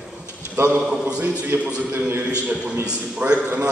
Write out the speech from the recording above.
Дану пропозицію є позитивне рішення комісії. Проект 13.